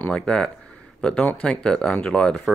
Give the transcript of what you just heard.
Like that. But don't think that on July the